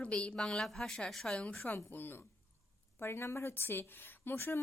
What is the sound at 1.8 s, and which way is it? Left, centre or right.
A woman's voice, left.